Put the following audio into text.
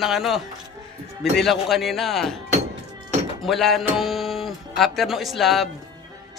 Ng ano, binila ko kanina. Mula nung after nung slab,